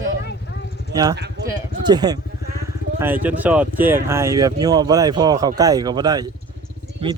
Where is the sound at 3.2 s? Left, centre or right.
Centre.